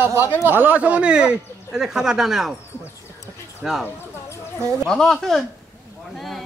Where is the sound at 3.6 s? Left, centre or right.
Centre.